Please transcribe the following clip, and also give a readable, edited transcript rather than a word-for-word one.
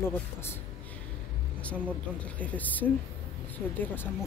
Aṭṭas. Ɣas ammu ḍḍunt x ifassen. Swadday ɣas ammu.